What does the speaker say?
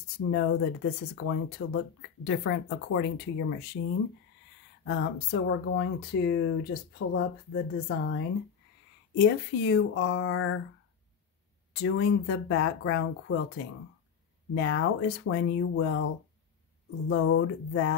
Know that this is going to look different according to your machine. So we're going to just pull up the design. If you are doing the background quilting, now is when you will load